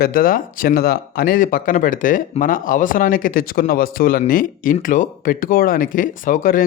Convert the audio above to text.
పెద్దదా చిన్నదా అనేది పక్కన పెడితే మన అవసరానికి తెచ్చుకున్న వస్తువులన్నీ ఇంట్లో పెట్టుకోవడానికి సౌకర్యం.